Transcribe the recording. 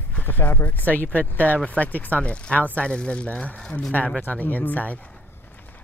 With the fabric. So you put the Reflectix on the outside and then the fabric on the inside.